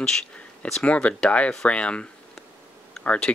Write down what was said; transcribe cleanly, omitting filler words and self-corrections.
It's more of a diaphragm articulation.